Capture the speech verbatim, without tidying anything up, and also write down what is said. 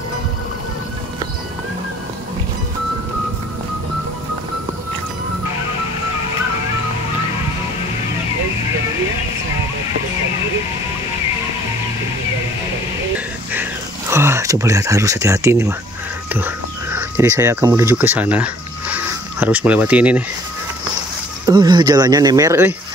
Wah, coba lihat, harus hati-hati nih, wah. Tuh. Jadi saya akan menuju ke sana. Harus melewati ini nih. Uh, jalannya nemer, eh.